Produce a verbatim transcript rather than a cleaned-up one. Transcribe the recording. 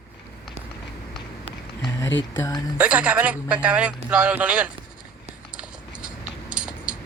เฮ้ยกายกายไปนึงกายไปนึงรอตรงนี้ก่อน